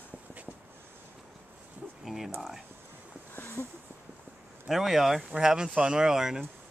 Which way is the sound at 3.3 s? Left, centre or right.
Left.